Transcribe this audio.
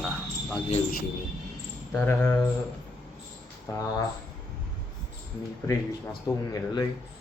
बाकी काही विषय नाही. तर आता मी फ्रेश बिश मस्त होऊन गेलेलो आहे.